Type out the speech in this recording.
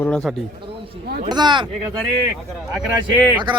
बोलवण्यासाठी. 1001, 1100.